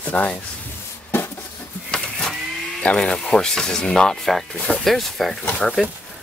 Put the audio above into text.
Nice. I mean, of course, this is not factory carpet. There's factory carpet.